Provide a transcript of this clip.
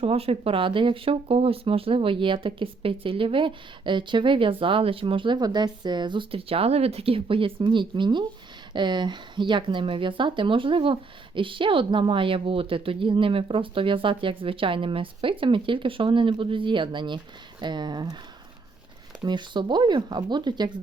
Вашої поради, якщо у когось, можливо, є такі спиці, чи ви в'язали, чи, можливо, десь зустрічали ви такі, поясніть мені, як ними в'язати. Можливо, ще одна має бути, тоді ними просто в'язати як звичайними спицями, тільки що вони не будуть з'єднані між собою, а будуть як